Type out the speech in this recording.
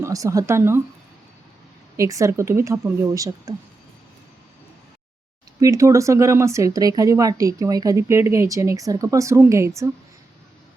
असं हातानं एकसारखं तुम्ही थापून घेऊ शकता. पीठ थोडंसं गरम असेल तर एखादी वाटी किंवा एखादी प्लेट घ्यायची आणि एकसारखं पसरून घ्यायचं.